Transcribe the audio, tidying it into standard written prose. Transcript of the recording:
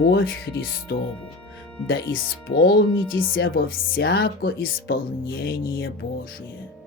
Христову, да исполнитеся во всяко исполнение Божие.